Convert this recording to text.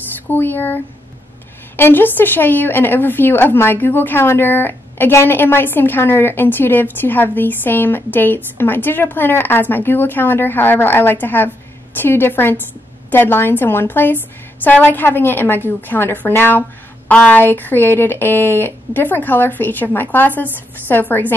School year. And just to show you an overview of my Google Calendar, again, it might seem counterintuitive to have the same dates in my digital planner as my Google Calendar. However, I like to have two different deadlines in one place, so I like having it in my Google Calendar for now. I created a different color for each of my classes. So for example,